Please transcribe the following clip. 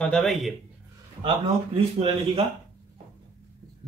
मतलब है ये। आप लोग प्लीज पूरा लिखिएगा।